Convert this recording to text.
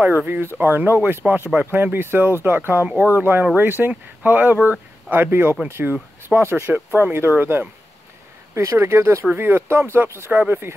My reviews are in no way sponsored by PlanBSales.com or Lionel Racing. However, I'd be open to sponsorship from either of them. Be sure to give this review a thumbs up, subscribe if you